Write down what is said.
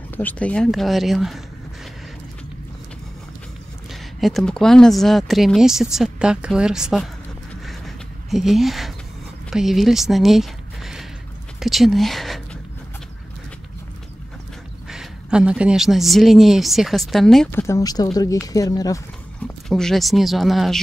То, что я говорила. Это буквально за 3 месяца так выросла. И появились на ней кочаны. Она, конечно, зеленее всех остальных, потому что у других фермеров уже снизу она.